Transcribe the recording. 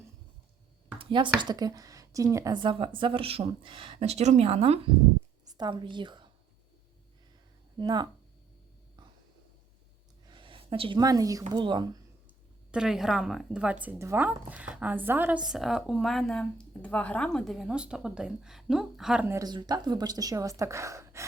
Я все ж таки тінь завершу. Значить, рум'яна, ставлю їх на. Значить, в мене їх було 3 грами 22, а зараз у мене 2 грами 91. Ну, гарний результат. Вибачте, що я вас так.